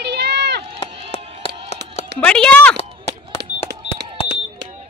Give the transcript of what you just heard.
बढ़िया।